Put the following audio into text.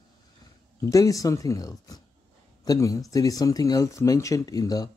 There is something else. That means there is something else mentioned in the